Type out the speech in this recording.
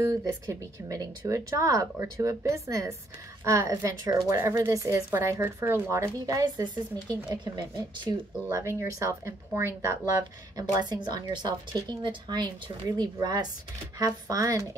This could be committing to a job or to a business adventure or whatever this is. But I heard for a lot of you guys, this is making a commitment to loving yourself and pouring that love and blessings on yourself, taking the time to really rest, have fun.